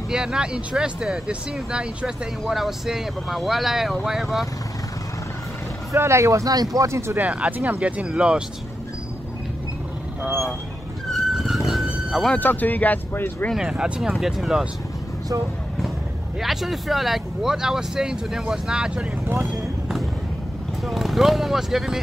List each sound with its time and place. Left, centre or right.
0.1 s speech: centre
5.9 s speech: right
6.5 s speech: right
6.9 s speech: right
7.2 s speech: centre
11.1 s vehicle: centre
12.4 s speech: left
13.6 s speech: centre
16.3 s speech: centre
19.4 s a sound: centre
20.8 s speech: centre